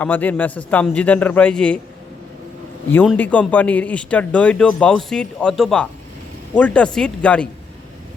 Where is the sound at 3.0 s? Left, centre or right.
Centre.